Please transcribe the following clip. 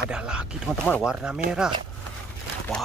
Ada lagi teman-teman warna merah.